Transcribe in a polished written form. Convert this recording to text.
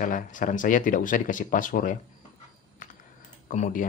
Saran saya tidak usah dikasih password ya. Kemudian.